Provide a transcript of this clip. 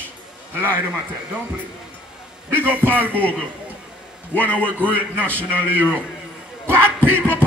Lie to matter. Don't play. Big up Paul Bogle, one of our great national hero. Bad people.